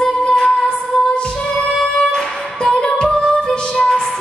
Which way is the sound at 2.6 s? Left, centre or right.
Centre.